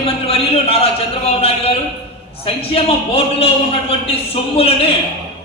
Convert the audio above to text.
ముఖ్యమంత్రి వర్యులు నారా చంద్రబాబు నాయుడు గారు సంక్షేమ బోర్డులో ఉన్నటువంటి సొమ్ములని